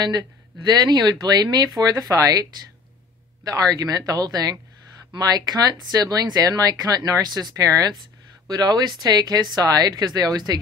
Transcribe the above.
And then he would blame me for the fight, the argument, the whole thing. My cunt siblings and my cunt narcissist parents would always take his side because they always take